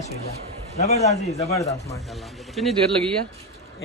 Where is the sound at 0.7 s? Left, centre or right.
Left.